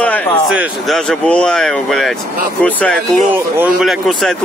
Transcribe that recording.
Слышь, даже Булаев, блядь, кусает лук, он, блядь, кусает.